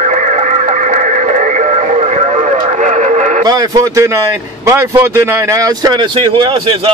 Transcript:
Bye, 429. Bye, 429. I was trying to see who else is